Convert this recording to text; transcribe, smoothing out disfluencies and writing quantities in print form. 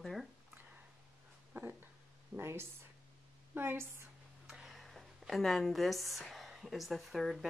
There, but nice, nice. And then this is the third